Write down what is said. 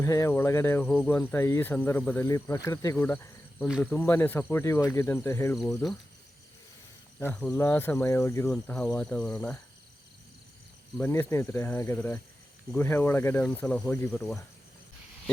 ಗುಹೆಯ ಒಳಗಡೆ ಹೋಗುವಂಥ ಈ ಸಂದರ್ಭದಲ್ಲಿ ಪ್ರಕೃತಿ ಕೂಡ ಒಂದು ತುಂಬಾ ಸಪೋರ್ಟಿವ್ ಆಗಿದೆ ಅಂತ ಹೇಳ್ಬೋದು. ಉಲ್ಲಾಸಮಯವಾಗಿರುವಂತಹ ವಾತಾವರಣ. ಬನ್ನಿ ಸ್ನೇಹಿತರೆ, ಹಾಗಾದರೆ ಗುಹೆ ಒಳಗಡೆ ಒಂದ್ಸಲ ಹೋಗಿ ಬರುವ.